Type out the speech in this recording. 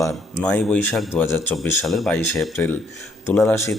9 বৈশাখ 2024 সালের 22শে এপ্রিল তুলারাশি।